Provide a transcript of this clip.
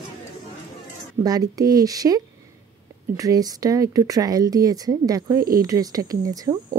বাড়িতে এসে ড্রেসটা একটু ট্রায়াল দিয়েছে, দেখো এই ড্রেসটা কিনেছে।